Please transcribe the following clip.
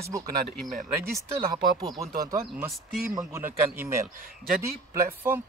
Facebook kena ada email. Register lah apa-apa pun tuan-tuan, mesti menggunakan email. Jadi platform